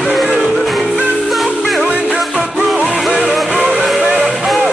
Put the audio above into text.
This old feeling just grows and grows. I said, oh.